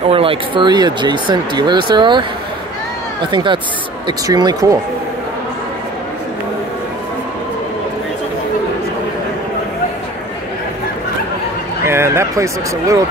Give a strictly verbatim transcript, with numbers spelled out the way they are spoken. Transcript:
or like furry adjacent dealers there are. I think that's extremely cool. And that place looks a little